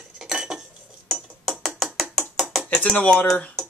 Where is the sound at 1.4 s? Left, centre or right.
Centre.